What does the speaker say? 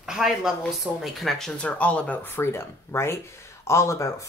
High level soulmate connections are all about freedom, right? All about